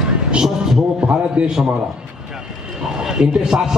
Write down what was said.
स्वस्थ हो भारत देश हमारा। इनके साथ।